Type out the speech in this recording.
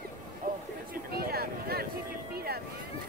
Put your feet up. You gotta keep your feet up, dude.